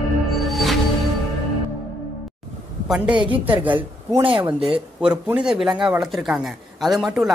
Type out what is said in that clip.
பண்டைய எகிப்தர்கள் பூனையை வந்து ஒரு புனித விலங்காக வளர்த்துருக்காங்க. அது மட்டும்.